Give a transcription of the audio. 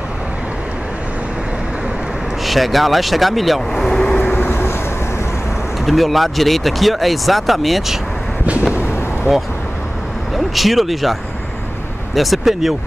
Chegar lá e chegar a milhão. Aqui do meu lado direito aqui, ó, é exatamente, ó, é um tiro ali já. Deve ser pneu.